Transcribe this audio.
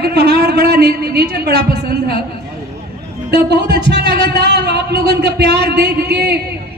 पहाड़ बड़ा नेचर बड़ा पसंद है, तो बहुत अच्छा लगा था और आप लोगन का प्यार देख के।